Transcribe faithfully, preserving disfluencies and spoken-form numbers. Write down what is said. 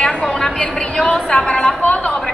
Con una piel brillosa para la foto o.